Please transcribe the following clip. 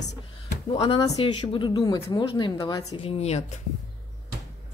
Ну, ананас я еще буду думать, можно им давать или нет.